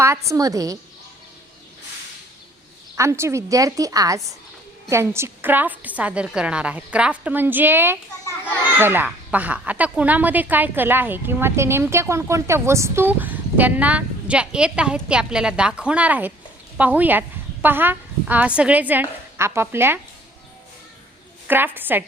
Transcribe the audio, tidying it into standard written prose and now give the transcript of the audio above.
5मध्ये आमचे विद्यार्थी आज त्यांची क्राफ्ट सादर करणार आहेत. क्राफ्ट म्हणजे कला. पहा, आता कुणामध्ये काय कला आहे किंवा ते नेमक्या कोणकोणत्या वस्तू त्यांना ज्या येत आहेत ते आपल्याला दाखवणार आहेत. पाहूयात. पहा, सगळेजण आपापल्या क्राफ्टसाठी.